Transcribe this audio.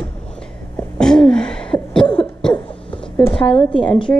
We have tile at the entry.